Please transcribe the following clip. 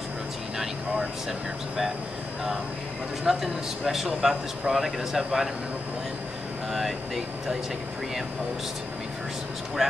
Protein, 90 carbs, 7 grams of fat. But there's nothing special about this product. It does have vitamin mineral blend. They tell you to take it pre and post. I mean, for sport